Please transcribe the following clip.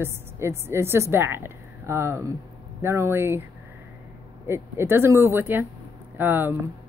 It's just bad. Not only it doesn't move with you.